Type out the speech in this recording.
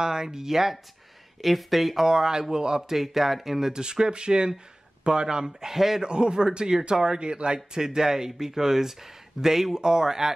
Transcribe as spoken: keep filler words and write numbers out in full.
Yet. If they are, I will update that in the description. But um, head over to your Target like today, because they are at